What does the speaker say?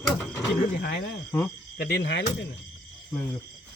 กินมันสิหายนะ กระเด็นหายเลยเนี่ย แม่นอยู่